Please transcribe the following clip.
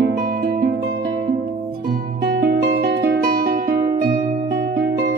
(no speech)